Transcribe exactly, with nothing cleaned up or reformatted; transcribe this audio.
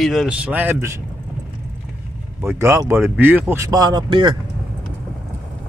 Of the slabs. But God, what a beautiful spot up there.